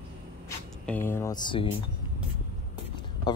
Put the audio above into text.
And let's see. I've